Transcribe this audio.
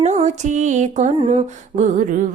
చేకొను గురువు.